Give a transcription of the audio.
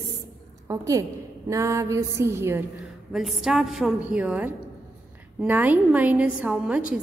Okay, now you see here. We'll start from here. 9 minus how much is